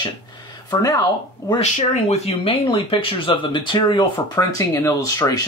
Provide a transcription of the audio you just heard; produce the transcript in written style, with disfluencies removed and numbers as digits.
For now, we're sharing with you mainly pictures of the material for printing and illustration.